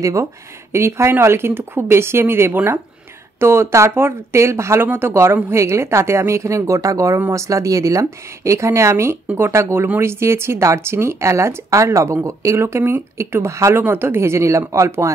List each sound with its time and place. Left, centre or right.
0.0 s a woman's voice: right
0.7 s a woman's voice: right